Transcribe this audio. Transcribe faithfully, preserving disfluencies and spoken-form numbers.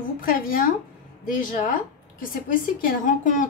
Je vous préviens déjà que c'est possible qu'il y ait une rencontre.